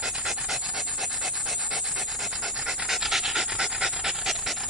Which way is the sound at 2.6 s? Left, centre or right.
Centre.